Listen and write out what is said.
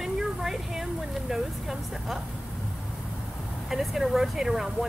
In your right hand when the nose comes to up, and it's going to rotate around 1,